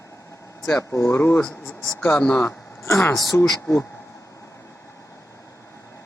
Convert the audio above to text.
Це погрузка на сушку.